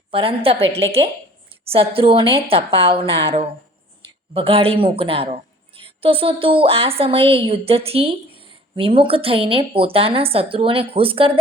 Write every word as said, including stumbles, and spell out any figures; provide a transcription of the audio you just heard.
પરંતપ એટલે કે શત્રુઓને તપાવનારો, ભગાડી મૂકનારો. તો શું તું આ સમયે યુદ્ધથી વિમુખ થઈને પોતાના શત્રુઓને ખુશ કરી?